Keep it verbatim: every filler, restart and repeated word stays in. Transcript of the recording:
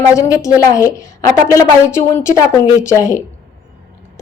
Margin घेतलेलं आहे. आता आपल्याला बाहीची उंची टाकून घ्यायची आहे.